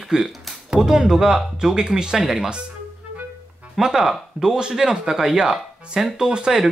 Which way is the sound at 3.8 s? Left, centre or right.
Centre.